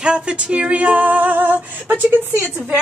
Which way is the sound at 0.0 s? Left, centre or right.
Right.